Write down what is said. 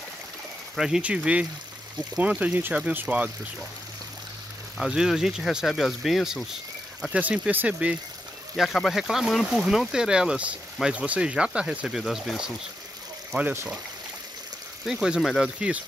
Pra gente ver o quanto a gente é abençoado, pessoal. Às vezes a gente recebe as bênçãos até sem perceber e acaba reclamando por não ter elas. Mas você já tá recebendo as bênçãos. Olha só. Tem coisa melhor do que isso?